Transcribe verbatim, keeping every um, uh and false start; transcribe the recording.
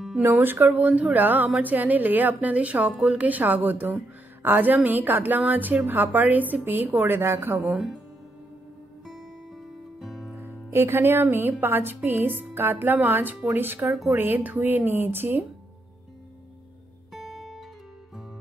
নমস্কার বন্ধুরা, আমার চ্যানেলে আপনাদের সকলকে স্বাগত। আজ আমি কাতলা মাছের ভাপা রেসিপি করে দেখাবো। এখানে আমি পাঁচ পিস কাতলা মাছ পরিষ্কার করে ধুয়ে নিয়েছি।